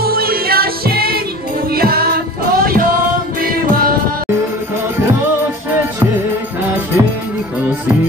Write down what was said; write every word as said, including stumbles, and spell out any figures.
Jasieńku, ja twoją była. Tylko proszę cię, Kasieńko, z